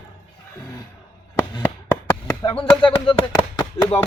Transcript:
আগুন জ্বলছে, আগুন জ্বলছে। এই বাবা।